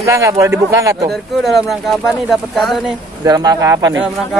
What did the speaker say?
Buka nggak? Boleh dibuka nggak tuh? Saudaraku, dalam rangka apa nih dapat kado nih? Dalam rangka apa nih? Dalam rangka.